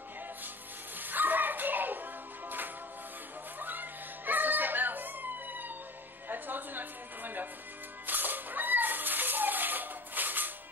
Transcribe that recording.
It's just a mouse. I told you not to hit the window.